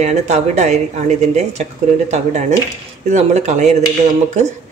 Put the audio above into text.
തവിടാണ് ഇതിന്റെ, ചക്കക്കുരുവിന്റെ തവിടാണ്. ഇത് നമ്മൾ കളയരുത്. ഇത് നമുക്ക്